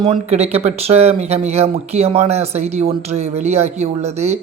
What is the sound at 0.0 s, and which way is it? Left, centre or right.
Speech, right.